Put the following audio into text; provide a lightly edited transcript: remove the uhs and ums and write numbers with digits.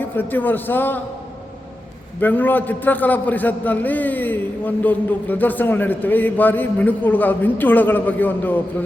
ಪ್ರತಿ ವರ್ಷ ಬೆಂಗಳೂರು ಚಿತ್ರಕಲಾ ಪರಿಷತ್ನಲ್ಲಿ ಒಂದೊಂದು ಪ್ರದರ್ಶನಗಳು ನಡೀತವೆ. ಈ ಬಾರಿ ಮಿಂಚು ಹುಳುಗಳ ಬಗ್ಗೆ ಒಂದು.